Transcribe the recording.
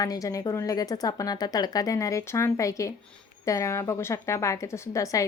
आणि जेणेकरून लगेचच आपण आता तडका देणार आहे छानपैकी. तर बघू शकता बाकीचं सुद्धा साहित्य.